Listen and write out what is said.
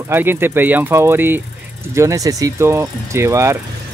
Alguien te pedía un favor y yo necesito llevar.